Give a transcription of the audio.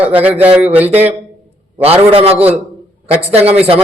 దగ్గర వెళ్తే వారు కూడా మాకు ఖచ్చితంగా మీ సమస్య.